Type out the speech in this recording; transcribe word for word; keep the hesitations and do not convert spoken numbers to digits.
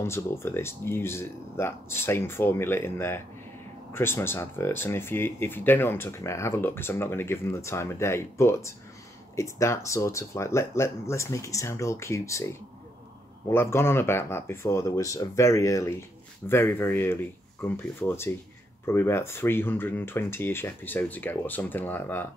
Responsible for this use that same formula in their Christmas adverts. And if you if you don't know what I'm talking about, have a look, because I'm not gonna give them the time of day. But it's that sort of like, let, let, let's make it sound all cutesy. Well, I've gone on about that before. There was a very early, very, very early Grumpy at forty, probably about three hundred and twenty-ish episodes ago or something like that.